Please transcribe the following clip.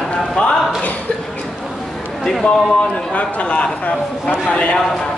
พร้อม เด็กปว1ครับฉลาดครับคัดมาแล้วนะครับ